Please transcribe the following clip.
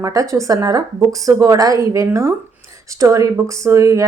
చూస్తున్నారా, బుక్స్ కూడా, even story books.